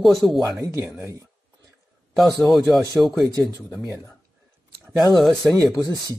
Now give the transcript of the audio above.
过是晚了一点而已，到时候就要羞愧见主的面了。然而神也不是喜。